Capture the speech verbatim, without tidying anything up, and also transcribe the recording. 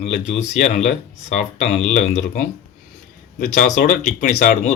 நல்ல ஜூஸியாக, நல்லா சாஃப்டாக நல்லா வெந்திருக்கும். இந்த சாஸோடு டிப் பண்ணி சாப்பிடும்போது.